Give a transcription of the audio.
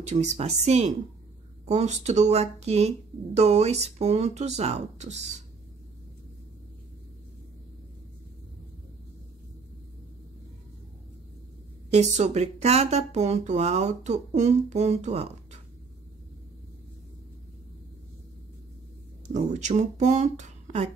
Último espacinho, construo aqui 2 pontos altos. E sobre cada ponto alto, um ponto alto. No último ponto, aqui.